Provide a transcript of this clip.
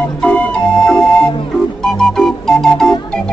(no speech)